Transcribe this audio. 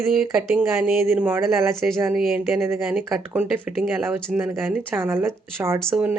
ఇది కటింగ్ కానీ, దీని మోడల్ ఎలా చేశాను ఏంటి అనేది కానీ, కట్టుకుంటే ఫిట్టింగ్ ఎలా వచ్చిందని కానీ ఛానల్లో షార్ట్స్ ఉన్నాయి.